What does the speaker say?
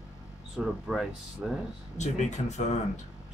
sort of bracelet. To be confirmed.